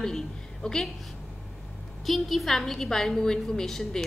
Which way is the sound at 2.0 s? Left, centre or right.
Centre.